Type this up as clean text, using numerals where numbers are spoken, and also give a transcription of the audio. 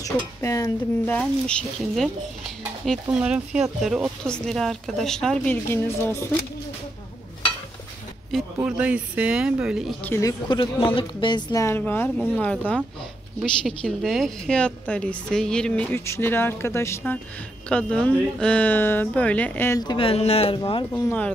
Çok beğendim ben bu şekilde. Evet, bunların fiyatları 30 lira arkadaşlar, bilginiz olsun. Evet, burada ise böyle ikili kurutmalık bezler var. Bunlar da bu şekilde, fiyatları ise 23 lira arkadaşlar. Kadın böyle eldivenler var. Bunlar